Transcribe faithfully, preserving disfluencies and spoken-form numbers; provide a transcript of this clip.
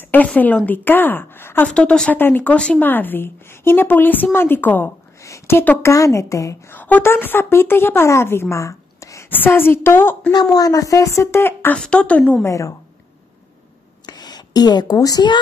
Εθελοντικά αυτό το σατανικό σημάδι. Είναι πολύ σημαντικό. Και το κάνετε όταν θα πείτε, για παράδειγμα, σας ζητώ να μου αναθέσετε αυτό το νούμερο. Η εκούσια.